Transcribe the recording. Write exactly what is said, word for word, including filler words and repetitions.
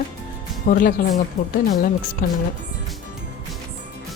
உருளைக்கிழங்கை போட்டு நல்லா மிக்ஸ் பண்ணுங்கள்.